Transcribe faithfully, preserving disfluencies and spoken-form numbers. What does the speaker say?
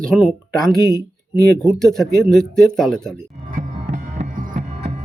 ধনুক টাঙ্গি নিয়ে ঘুরতে থাকে নৃত্যের তালে তালে।